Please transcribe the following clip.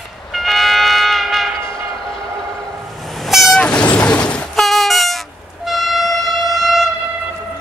(no speech)